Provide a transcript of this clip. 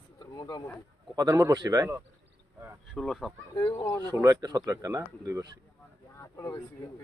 কত নম্বর বসি ভাই? 16-17। 16 একটা 17 একটা না, দুই বসি।